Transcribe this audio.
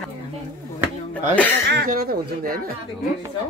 हामी दुईजना त हुन्छौँ नि, होइन?